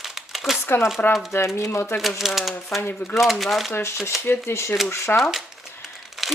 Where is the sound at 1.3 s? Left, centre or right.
Left.